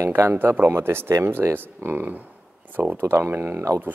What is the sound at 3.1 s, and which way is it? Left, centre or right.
Speech, right.